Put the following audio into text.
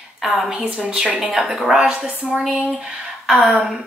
He's been straightening up the garage this morning.